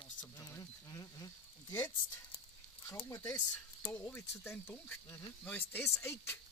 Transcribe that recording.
Zum Halten. Und jetzt schlagen wir das da oben zu dem Punkt. Dann ist das Eck.